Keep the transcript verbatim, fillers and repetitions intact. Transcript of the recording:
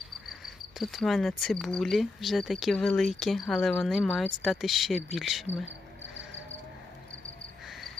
Тут в мене цибулі вже такі великі, але вони мають стати ще більшими.